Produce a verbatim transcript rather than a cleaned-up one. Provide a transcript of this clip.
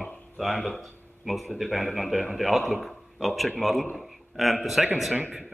time, but mostly dependent on the, on the Outlook object model. And the second thing.